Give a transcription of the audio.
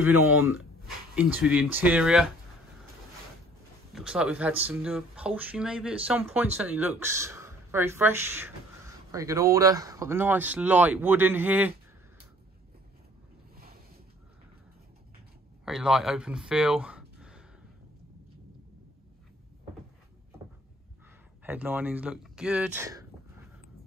Moving on into the interior. Looks like we've had some new upholstery maybe at some point. Certainly looks very fresh, very good order. Got the nice light wood in here. Very light open feel. Headlinings look good.